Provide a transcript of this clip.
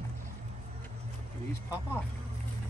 And these pop off.